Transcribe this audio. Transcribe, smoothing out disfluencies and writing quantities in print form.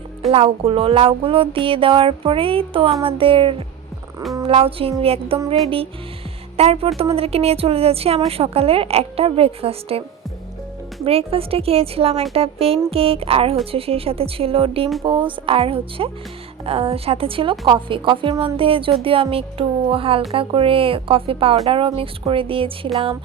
লাউগুলো। লাউগুলো দিয়ে দেওয়ার পরেই তো আমাদের লাউ চিংড়ি একদম রেডি। তারপর তোমাদেরকে নিয়ে চলে যাচ্ছি আমার সকালের একটা ব্রেকফাস্টে। ব্রেকফাস্টে খেয়েছিলাম একটা পেন কেক, আর হচ্ছে সেই সাথে ছিল ডিম পোস্ট, আর হচ্ছে সাথে ছিল কফি। কফির মধ্যে যদিও আমি একটু হালকা করে কফি পাউডারও মিক্সড করে দিয়েছিলাম।